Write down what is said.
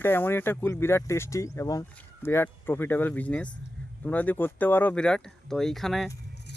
এটা এমনই একটা কুল, বিরাট টেস্টি এবং বিরাট প্রফিটেবল বিজনেস। তোমরা যদি করতে পারো বিরাট। তো এইখানে।